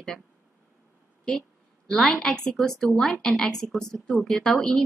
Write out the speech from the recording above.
Kita. Okay. Line x equals to 1 and x equals to 2. Kita tahu ini.